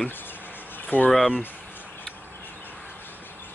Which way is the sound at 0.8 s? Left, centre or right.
Left.